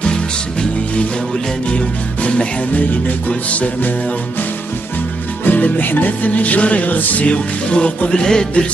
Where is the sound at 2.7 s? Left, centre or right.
Left.